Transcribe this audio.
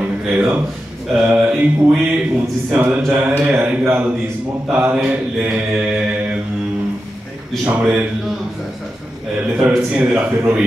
Credo, in cui un sistema del genere era in grado di smontare diciamo, le traversine della ferrovia.